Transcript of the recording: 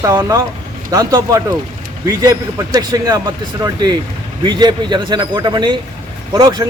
ఉన్నాం. దాంతోపాటు బీజేపీకి ప్రత్యక్షంగా మద్దతిస్తున్నటువంటి బీజేపీ జనసేన కూటమిని, పరోక్షంగా.